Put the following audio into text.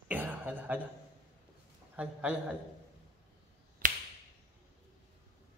आजा आजा आजा आजा।